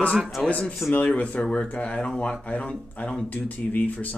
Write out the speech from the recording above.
I wasn't familiar with her work. I don't do TV for some.